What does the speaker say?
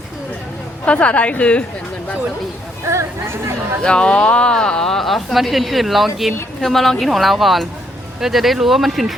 ภาษาไทยคือ เหมือนวาซาบิ อ๋ออ๋ออ๋อมันขื่นๆลองกิน เธอมาลองกินของเราก่อน เธอจะได้รู้ว่ามันขื่น